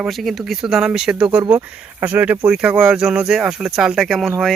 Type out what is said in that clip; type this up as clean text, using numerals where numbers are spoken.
পাশাপাশি কিন্তু কিছু ধান আমি সেদ্ধ করব আসলে এটা পরীক্ষা করার জন্য যে আসলে চালটা কেমন হয়।